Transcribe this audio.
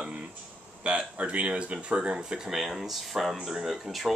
That Arduino has been programmed with the commands from the remote control.